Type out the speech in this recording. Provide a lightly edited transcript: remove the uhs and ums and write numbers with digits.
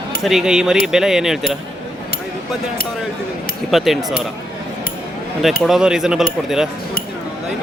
Sir, ಈಗ ಈ ಮರಿ ಬೆಲೆ ಏನು ಹೇಳ್ತೀರಾ? 28,000 ಹೇಳ್ತಿದ್ದೀನಿ. 28,000 ಅಂದರೆ ಕೊಡೋದು ರೀಸನಬಲ್ ಕೊಡ್ತೀರಾ? ಕೊಡ್ತೀನಿ ಅಣ್ಣ, ಒಂದು.